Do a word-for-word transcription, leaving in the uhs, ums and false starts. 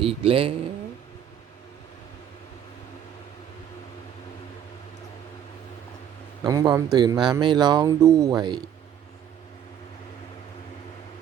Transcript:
อีกแล้ว น้องบอมตื่นมาไม่ร้องด้วย